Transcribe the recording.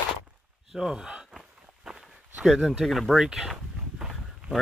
So, just got done taking a break. Or